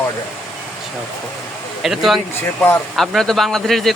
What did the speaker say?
পাওয়া যায়। সব। এটা তো শেপার। আপনারা তো বাংলাদেশের যে।